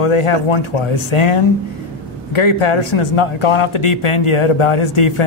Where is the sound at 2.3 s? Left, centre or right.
Left.